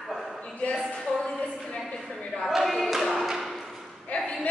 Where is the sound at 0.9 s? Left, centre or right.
Centre.